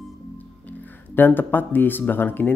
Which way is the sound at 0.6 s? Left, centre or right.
Centre.